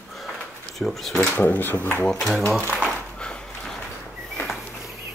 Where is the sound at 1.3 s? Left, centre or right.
Left.